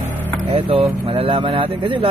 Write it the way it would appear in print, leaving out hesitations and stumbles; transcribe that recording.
Eto, malalaman natin kasi.